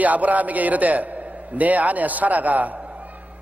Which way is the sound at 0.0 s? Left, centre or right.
Right.